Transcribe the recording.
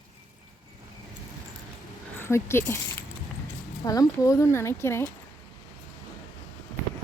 Okay, பழம் போதும்னு நினைக்கிறேன்.